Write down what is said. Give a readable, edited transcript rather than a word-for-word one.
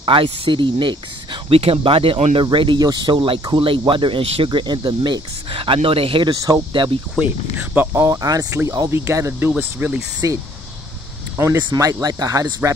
iCity Nicks. We combined it on the radio show like Kool-Aid water and sugar in the mix. I know the haters hope that we quit, but all honestly, all we gotta do is really sit on this mic like the hottest rapper.